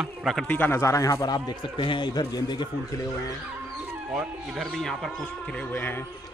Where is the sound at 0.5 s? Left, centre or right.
Left.